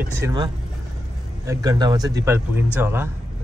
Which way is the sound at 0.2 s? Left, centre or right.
Centre.